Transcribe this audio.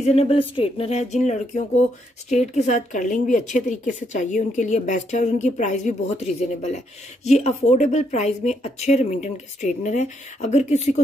Reasonable straightener है। जिन लड़कियों को स्ट्रेट के साथ कर्लिंग भी अच्छे तरीके से चाहिए उनके लिए बेस्ट है और उनकी प्राइस भी बहुत रीजनेबल है। ये अफोर्डेबल प्राइस में अच्छे रेमिंगटन के स्ट्रेटनर है। अगर किसी को